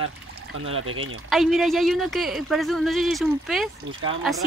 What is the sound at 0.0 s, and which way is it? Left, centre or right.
Speech, right.